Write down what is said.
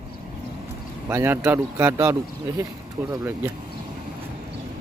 ပှၤညီဒီဒူၣ်ကါဒီဒူၣ် ထိထီၣ်ဘျဲၣ်ဘျဲၣ်.